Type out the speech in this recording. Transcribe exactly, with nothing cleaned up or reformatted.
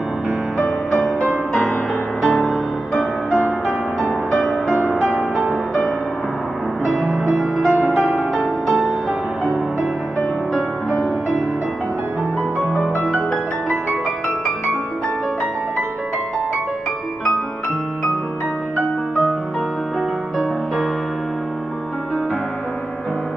(no speech)